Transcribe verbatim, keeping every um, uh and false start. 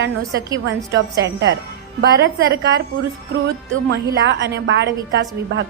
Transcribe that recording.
નું સખી one stop centre Bharat સરકાર પુરસ્કૃત મહિલા અને બાળ વિકાસ વિભાગ.